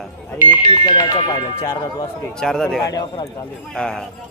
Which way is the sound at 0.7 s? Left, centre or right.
Left.